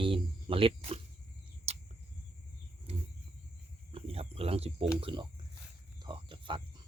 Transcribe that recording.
เมล็ด นี่ครับกำลังสิปรุงขึ้นออก ถอกจากฝัก